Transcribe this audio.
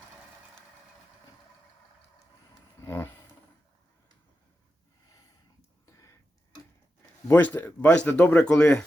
О. Бачите, добре, коли.